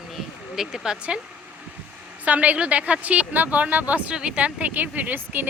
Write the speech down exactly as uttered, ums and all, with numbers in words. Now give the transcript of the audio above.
দেখতে পাচ্ছেন। সো আমরা এগুলো দেখাচ্ছি আপনার বর্ণা বস্ত্র বিতান থেকে। ভিডিও স্ক্রিনে।